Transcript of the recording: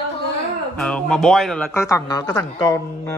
Mà boy là cái thằng con.